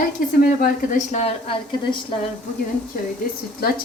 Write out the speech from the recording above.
Herkese merhaba arkadaşlar. Arkadaşlar bugün köyde sütlaç